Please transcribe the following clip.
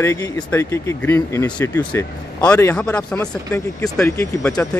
करेगी इस तरीके की ग्रीन इनिशिएटिव से। और यहाँ पर आप समझ सकते हैं कि किस तरीके की बचत है।